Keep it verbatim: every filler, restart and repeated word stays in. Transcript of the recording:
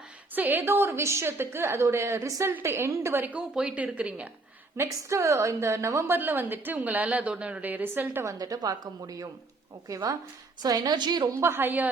So ஏதோ ஒரு விஷயத்துக்கு அதோட ரிசல்ட் எண்ட் வரைக்கும் போயிட்டு இருக்கிறீங்க. நெக்ஸ்ட் இந்த நவம்பர்ல வந்துட்டு உங்களால அதோட ரிசல்ட்டை வந்துட்டு பார்க்க முடியும், ஓகேவா? ஸோ எனர்ஜி ரொம்ப ஹையா.